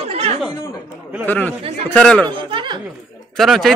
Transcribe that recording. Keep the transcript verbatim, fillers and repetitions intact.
సరే, ఒకసారి వెళ్ళరా, ఒకసారి.